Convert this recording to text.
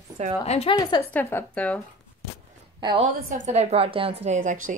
So I'm trying to set stuff up though. All the stuff that I brought down today is actually